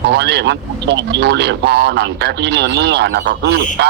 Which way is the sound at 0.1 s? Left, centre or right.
Right.